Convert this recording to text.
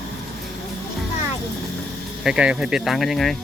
ไข่ไก่กับไข่เป็ดต่างกันยังไง?